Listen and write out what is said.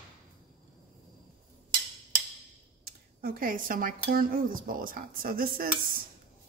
Okay, so my corn, oh, this bowl is hot. So this is